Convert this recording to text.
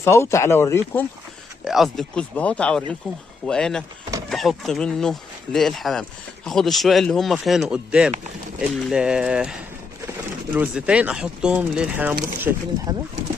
اهو تعالى اوريكم، قصدي الكسب اهو، تعالى اوريكم وأنا بحط منه للحمام. هاخد الشويه اللي هم كانوا قدام الوزتين احطهم للحمام. بصوا شايفين الحمام؟